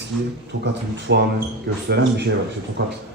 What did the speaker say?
Eski Tokat mutfağını gösteren bir şey var. İşte Tokat.